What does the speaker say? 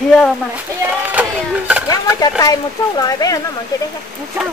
Thiab mas. Nyob muab cov tais mus tsaug los peb noj mov ntse dej.